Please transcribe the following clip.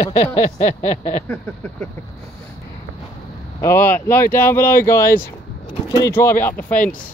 All right, note down below, guys. Can you drive it up the fence?